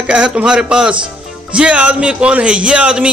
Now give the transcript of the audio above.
क्या है तुम्हारे पास? ये आदमी कौन है? ये आदमी।